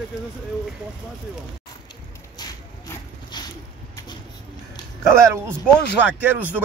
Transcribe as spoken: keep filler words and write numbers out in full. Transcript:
Eu, eu posso fazer, ó. Galera, os bons vaqueiros do